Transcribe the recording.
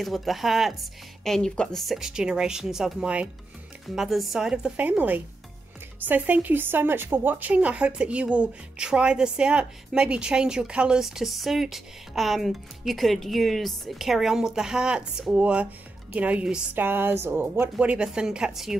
With the hearts, and you've got the 6 generations of my mother's side of the family. So thank you so much for watching. I hope that you will try this out, maybe change your colors to suit. You could carry on with the hearts, or, you know, use stars or whatever thin cuts you